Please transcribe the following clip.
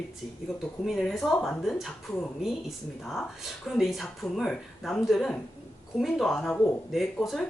이것도 고민을 해서 만든 작품이 있습니다. 그런데 이 작품을 남들은 고민도 안 하고 내 것을